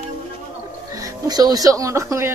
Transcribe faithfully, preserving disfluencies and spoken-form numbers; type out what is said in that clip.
Usuk-usuk ngono kuwi.